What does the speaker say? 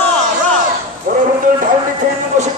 여러분들 발밑에 있는 것이.